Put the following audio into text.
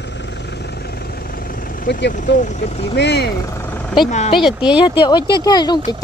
Có chia của tôi cái tí mẹ. Bây giờ tiền ôi chứ cái dùng.